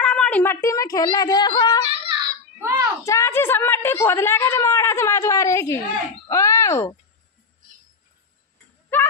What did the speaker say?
मोड़ी मट्टी में खेल रहे देखो। चाची सब मट्टी खोद लेके जो मोड़ा से माजवारे की। ओ। का।